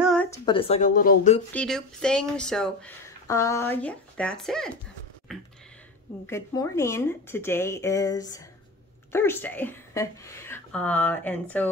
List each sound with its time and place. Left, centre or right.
0.0 s a sound: centre
0.5 s speech: left
1.5 s a woman's voice: centre